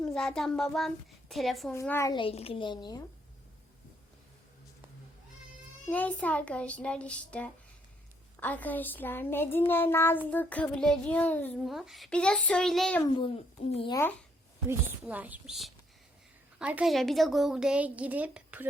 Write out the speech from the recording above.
Zaten babam telefonlarla ilgileniyor. Neyse arkadaşlar işte. Arkadaşlar, Medine Nazlı kabul ediyorsunuz mu? Bir de söyleyin bu niye virüs bulaşmış. Arkadaşlar, bir de Google'ye girip.